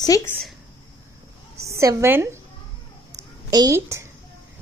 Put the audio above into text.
6, 7, 8.